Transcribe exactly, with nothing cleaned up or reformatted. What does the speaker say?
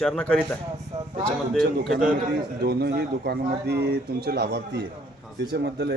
विचारणा करीत आहे. त्याच्यामध्ये तुमच्या मुख्यतः दुकानामध्ये, दोनही दुकानामध्ये तुमचे लाभार्थी आहे, त्याच्याबद्दल.